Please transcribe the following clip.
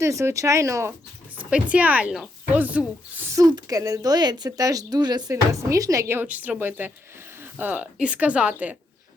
Звичайно, спеціально козу сутки не доять, це теж дуже сильно смішно, як я хочу зробити і сказати.